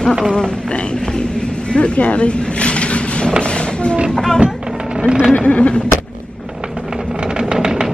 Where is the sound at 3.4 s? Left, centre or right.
Left.